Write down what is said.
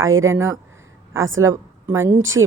Iron అసలు మంచి.